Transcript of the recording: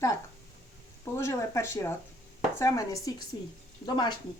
Так, положила я перший ряд. Це в мене сік свій, домашній.